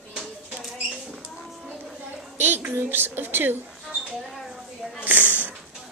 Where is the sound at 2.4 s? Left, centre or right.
Right.